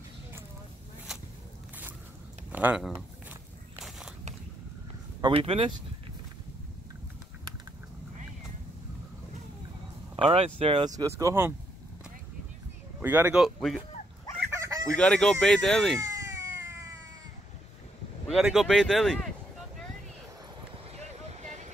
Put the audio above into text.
I don't know. Are we finished? All right, Sarah, let's go home. We gotta go. We gotta go bathe Ellie. We gotta go bathe Ellie.